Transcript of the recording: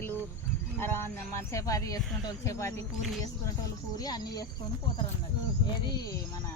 మన చపాతి చేసుకునేటోళ్ళు చపాతి, పూరి చేసుకునేటోళ్ళు పూరి, అన్ని చేసుకొని పోతారు అన్నట్టు. ఏది మన.